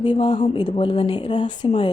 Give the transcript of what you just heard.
വിവാഹം ഇതുപോലെ തന്നെ രഹസ്യമായി.